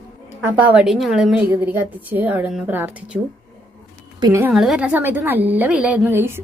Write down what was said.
അപ്പോൾ അവിടെയും ഞങ്ങൾ മെഴുകുതിരി കത്തിച്ച് അവിടെ നിന്ന് പ്രാർത്ഥിച്ചു. പിന്നെ ഞങ്ങൾ വരുന്ന സമയത്ത് നല്ല വെയിലായിരുന്നു ഗൈസ്.